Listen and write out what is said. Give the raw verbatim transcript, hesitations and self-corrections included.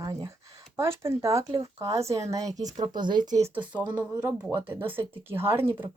Паж Пентаклів вказує на якісь пропозиції стосовно роботи, досить такі гарні пропозиції.